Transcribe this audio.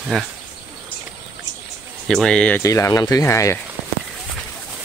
Vụ này chị làm năm thứ hai rồi.